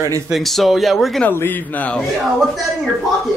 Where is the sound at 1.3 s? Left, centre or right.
Left.